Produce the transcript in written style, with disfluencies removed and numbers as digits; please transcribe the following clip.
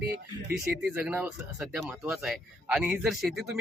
ही शेती जगणं सध्या महत्वाचं आहे आणि ही जर शेती तुम्ही.